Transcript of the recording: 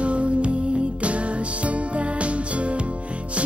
有你的圣诞节。